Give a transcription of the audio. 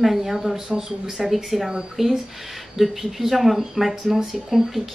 Manière, dans le sens où vous savez que c'est la reprise. Depuis plusieurs mois maintenant, c'est compliqué.